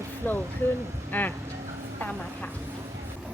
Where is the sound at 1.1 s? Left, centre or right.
Left.